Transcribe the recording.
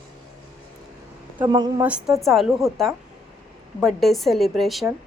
तर मग मस्त चालू होता बड्डे सेलिब्रेशन.